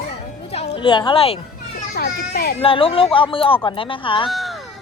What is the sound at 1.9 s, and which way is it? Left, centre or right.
Speech, left.